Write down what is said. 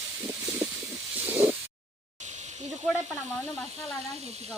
இது கூட இப்போ நம்ம வந்து மசாலா தான் சேர்த்துக்க.